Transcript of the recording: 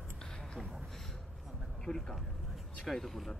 その距離感近いところだ。